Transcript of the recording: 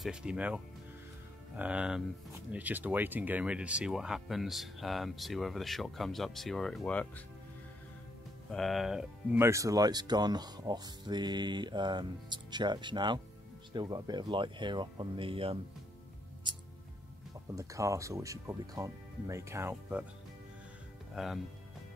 50 mil. And it's just a waiting game really to see what happens, see whether the shot comes up, see where it works. Most of the light's gone off the church now. Still got a bit of light here up on the castle, which you probably can't make out, but.